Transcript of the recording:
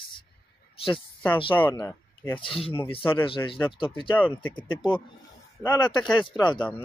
przestarzone. Ja coś mówię, sorry, że źle to powiedziałem, tego typu, no ale taka jest prawda.